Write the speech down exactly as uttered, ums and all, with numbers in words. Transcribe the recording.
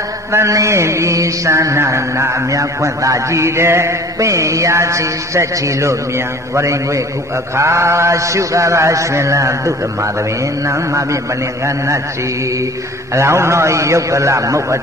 တနင်းပြီးသနာနာအမြခွင့်သာကြည့်တဲ့ပင်ရာချီဆက်ချီလို့မြန်ဝရင်ွေခုအခါရှုကားရှင်လန်းသုဓမ္မသဘင်နာမဖြင့်ပလင်ကနတ်ချီအလောင်းတော်ယုတ်ကလမုတ်။